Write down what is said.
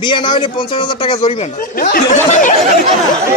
বিয়ে না হলে 50,000 টাকা জরিমানা।